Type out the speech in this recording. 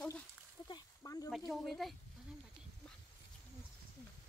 ទៅចេះបានយក មិនយកវាទេ បានហើយបាច់ទេ។